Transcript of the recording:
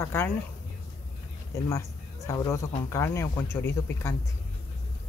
La carne es más sabroso con carne o con chorizo picante.